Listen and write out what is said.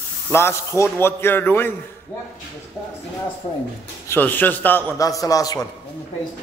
Last coat, what you're doing? Yeah, that's the last frame. So it's just that one, that's the last one. Then the base.